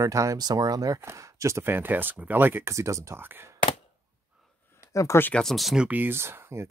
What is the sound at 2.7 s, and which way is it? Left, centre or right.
Speech, right.